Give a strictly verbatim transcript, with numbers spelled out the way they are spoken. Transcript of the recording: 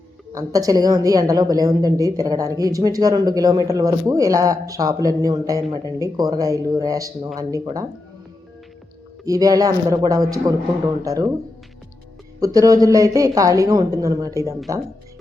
అంత చలిగా ఉంది, ఎండలో భలే ఉందండి తిరగడానికి. ఇంచుమించుగా రెండు కిలోమీటర్ల వరకు ఇలా షాపులన్నీ ఉంటాయన్నమాట అండి. కూరగాయలు, రేషను అన్నీ కూడా ఈవేళ అందరూ కూడా వచ్చి కొనుక్కుంటూ ఉంటారు. ఉత్తి రోజుల్లో అయితే ఖాళీగా ఉంటుందన్నమాట ఇదంతా.